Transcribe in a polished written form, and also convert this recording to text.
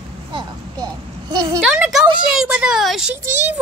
Oh, good. Don't negotiate with her. She's evil.